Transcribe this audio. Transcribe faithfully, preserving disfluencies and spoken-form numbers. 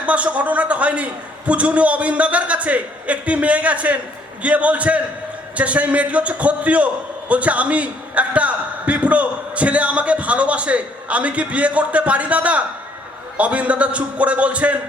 মাসও ঘটনাটা হয়নি, পূজনীয় অবিন দাদার কাছে একটি মেয়ে গেছেন, গিয়ে বলছেন যে সেই মেয়েটি হচ্ছে ক্ষত্রিয়, বলছে আমি একটা বিপ্র ছেলে আমাকে ভালোবাসে, আমি কি বিয়ে করতে পারি দাদা? অবিন দাদা চুপ করে বলছেন।